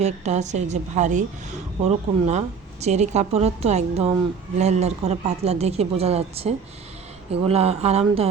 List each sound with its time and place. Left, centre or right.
0.0 s a woman's voice: right